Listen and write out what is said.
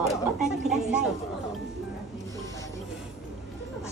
お取りください。